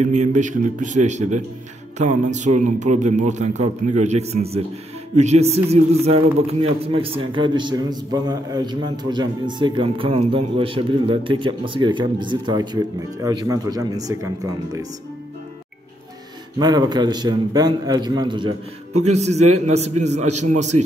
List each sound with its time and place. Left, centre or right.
0.0 s a man's voice: right; by 14.9 s centre
16.5 s a man's voice: centre